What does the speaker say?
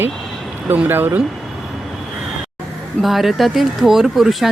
डोंगरावरून. भारतातील थोर पुरुषां.